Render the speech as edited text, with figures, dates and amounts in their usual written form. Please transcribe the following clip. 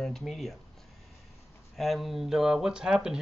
Media. And what's happened